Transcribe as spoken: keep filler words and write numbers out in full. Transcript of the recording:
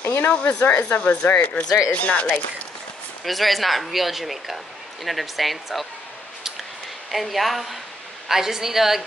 And you know, resort is a resort. Resort is not like, resort is not real Jamaica. You know what I'm saying? So, and yeah, I just need to.